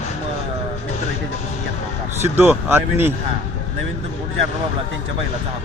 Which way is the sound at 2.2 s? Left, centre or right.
Centre.